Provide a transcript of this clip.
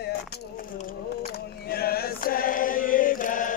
يكون. يا سيد.